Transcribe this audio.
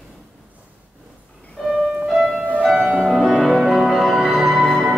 (no speech)